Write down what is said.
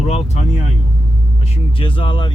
Kural tanıyan yok. Ha şimdi cezalar.